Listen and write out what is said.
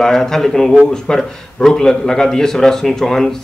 आया था, लेकिन वो उस पर रोक लगा दी है शिवराज सिंह चौहान।